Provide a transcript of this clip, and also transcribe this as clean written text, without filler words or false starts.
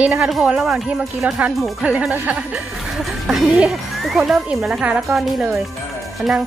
นี่นะคะทุกคนระหว่างที่เมื่อกี้เราทานหมูกันแล้วนะคะ อันนี้ทุกคนเริ่มอิ่มแล้วนะคะ แล้วก็นี่เลยมานั่ง